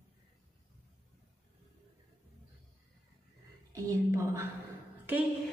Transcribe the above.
Ayan po. Okay.